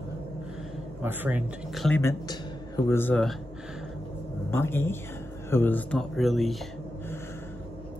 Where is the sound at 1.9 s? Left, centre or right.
Centre.